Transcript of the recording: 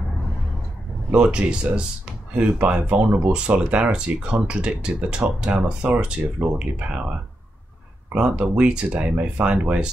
Lord Jesus, who by vulnerable solidarity contradicted the top-down authority of lordly power, grant that we today may find ways